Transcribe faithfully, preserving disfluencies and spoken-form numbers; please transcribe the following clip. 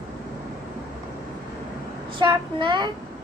Sharpener.